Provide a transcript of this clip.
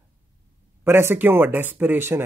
पर ऐसे क्यों हुआ? डेस्परेशन।